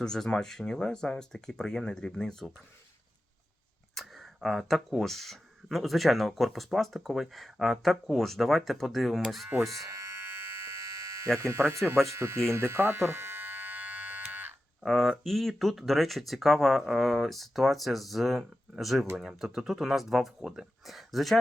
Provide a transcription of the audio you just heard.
Тут вже змащені леза, ось такий приємний дрібний зуб. Також, ну, звичайно, корпус пластиковий. Також давайте подивимось ось, як він працює. Бачите, тут є індикатор. І тут, до речі, цікава ситуація з живленням. Тобто тут у нас два входи. Звичайно,